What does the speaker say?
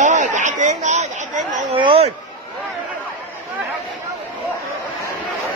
Giả chiến đó, giả chiến mọi người ơi.